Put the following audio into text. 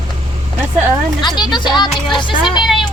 Nasaan? Nasa bintana Andito si Ate Chris, si yata. Mina yung